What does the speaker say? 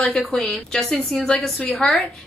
Like a queen. Justin seems like a sweetheart.